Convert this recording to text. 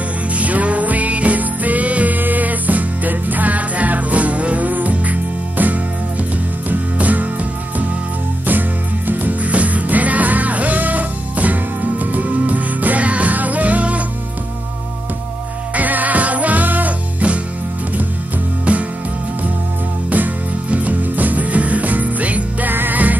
Showing his face, the times have awoke. And I hope that I won't, and I won't think that.